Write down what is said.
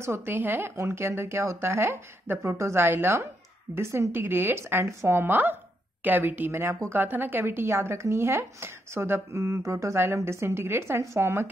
होते हैं उनके अंदर क्या होता है, the protoxylem disintegrates and form a cavity. मैंने आपको कहा था ना कैविटी याद रखनी है। So the protoxylem disintegrates and form a